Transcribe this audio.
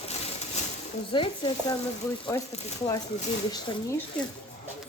Позиція. Це у нас будуть ось такі класні білі штанішки.